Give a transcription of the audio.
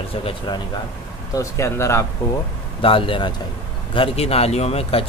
से कचरा निकाल, तो उसके अंदर आपको वो डाल देना चाहिए। घर की नालियों में।